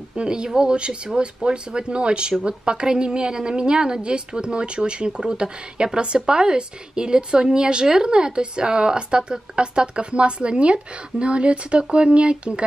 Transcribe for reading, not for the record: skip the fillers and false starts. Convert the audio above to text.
Его лучше всего использовать ночью. Вот, по крайней мере, на меня оно действует ночью очень круто. Я просыпаюсь, и лицо не жирное, то есть остатков масла нет, но лицо такое мягенькое.